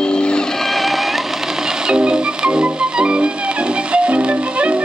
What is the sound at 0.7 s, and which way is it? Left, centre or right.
Music, centre.